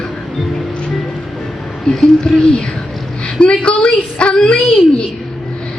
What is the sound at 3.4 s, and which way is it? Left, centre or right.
A woman's voice, left.